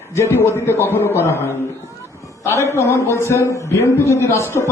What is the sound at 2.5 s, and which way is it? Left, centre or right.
A man's voice, left.